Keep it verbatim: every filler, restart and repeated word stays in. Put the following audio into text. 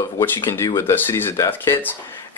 What you can do with the Cities of Death kits.